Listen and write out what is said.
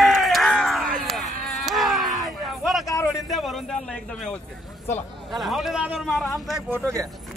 बरं कारवडीन द्या भरून त्यांना एकदम व्यवस्थित. चला. माऊली दादावर मारा, आमचा एक फोटो घ्या.